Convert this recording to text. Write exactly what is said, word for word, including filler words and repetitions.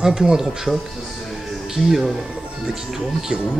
Un plomb à drop shock qui, euh, qui tourne, qui roule.